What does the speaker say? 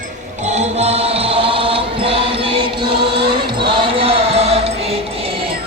ওমা প্রাণে তোর ভরা পেতে।